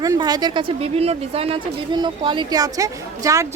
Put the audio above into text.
ভাইদের কাছে বিভিন্ন ডিজাইন আছে, বিভিন্ন কোয়ালিটি আছে, যার।